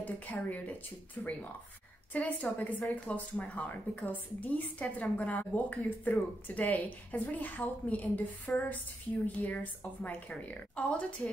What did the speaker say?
The career that you dream of. Today's topic is very close to my heart because these steps that I'm gonna walk you through today has really helped me in the first few years of my career. All the tips